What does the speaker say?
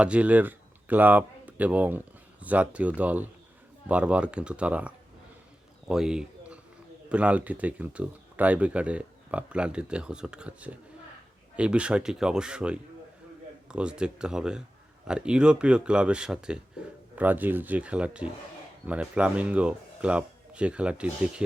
ব্রাজিলের ক্লাব এবং জাতীয় দল বারবার কিন্তু তারা ওই পেনাল্টিতে কিন্তু টাইব্রেকারে বা পেনাল্টিতে হোঁচট খাচ্ছে। এই বিষয়টিকে অবশ্যই কোচ দেখতে হবে। আর ইউরোপীয় ক্লাবের সাথে ব্রাজিল যে খেলাটি, মানে ফ্লামিঙ্গো ক্লাব যে খেলাটি দেখিয়ে।